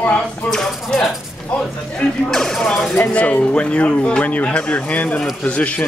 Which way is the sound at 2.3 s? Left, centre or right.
Centre.